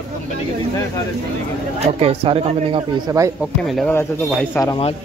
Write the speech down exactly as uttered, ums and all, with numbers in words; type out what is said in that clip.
Company के piece हैं सारे सोनी के। ओके, सारे कंपनी का पीस है भाई, ओके मिलेगा वैसे तो भाई सारा माल।